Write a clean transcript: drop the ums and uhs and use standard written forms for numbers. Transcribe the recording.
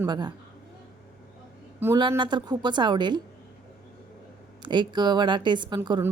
बघा. मुलांना तर खूपच आवडेल. एक वडा टेस्ट पण करून.